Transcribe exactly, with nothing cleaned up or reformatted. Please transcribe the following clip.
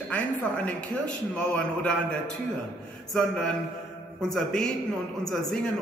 Einfach an den Kirchenmauern oder an der Tür, sondern unser Beten und unser Singen.